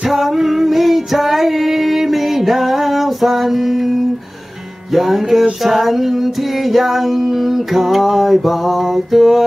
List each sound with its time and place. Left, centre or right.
0.1 s female singing: centre
4.9 s music: centre